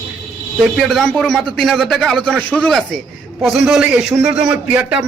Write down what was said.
তো এই পেয়ারটার দাম পড়বে মাত্র 3000 টাকা, আলোচনার সুযোগ আছে। পছন্দ হলে এই সৌন্দর্যময় পেয়ারটা।